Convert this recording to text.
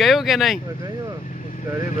گئے ہو کہ نہیں؟ گئے ہو۔